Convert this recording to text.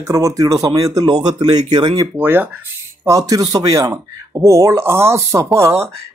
ചക്രവർത്തിയുടെ സമയത്ത് ലോകത്തിലേക്ക് ഇറങ്ങിപ്പോയ ആ തിരുസഭയാണ്. അപ്പോൾ ആ സഭ